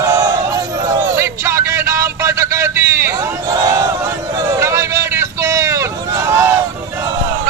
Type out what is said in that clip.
शिक्षा के नाम पर डकैती, प्राइवेट स्कूल।